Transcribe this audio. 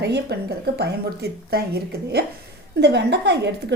நிறைய பெண்களுக்கு பயமுறுத்தி தான் இருக்குது. இந்த வெண்டைக்காய் எடுத்துக்கிட்டு.